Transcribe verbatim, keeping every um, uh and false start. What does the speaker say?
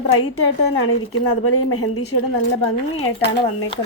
Bright ആയിട്ട് തന്നെയാണ് ഇരിക്കുന്നത്. അതുപോലെ ഈ മെഹന്തി ഷെയ്ഡ് നല്ല ഭംഗിയായിട്ടാണ് വന്നേക്കുന്നത്.